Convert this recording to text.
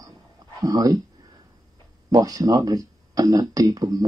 ហើយបោះឆ្នោតអាណត្តិទី